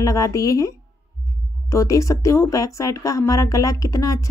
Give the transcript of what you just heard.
लगा दिए हैं। तो देख सकते हो बैक साइड का हमारा गला कितना अच्छा।